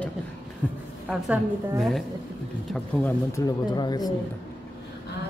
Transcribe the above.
감사합니다. 네, 작품을 한번 둘러보도록 하겠습니다. 아.